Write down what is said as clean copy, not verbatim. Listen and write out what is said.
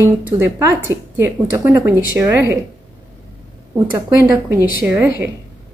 To the party? Je, utakwenda kwenye sherehe? Utakwenda kwenye sherehe?